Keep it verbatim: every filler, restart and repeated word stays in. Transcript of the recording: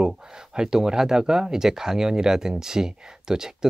활동을 하다가 이제 강연이라든지 또 책도